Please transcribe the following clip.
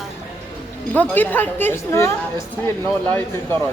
Go keep her kiss, no? Still no light in the road.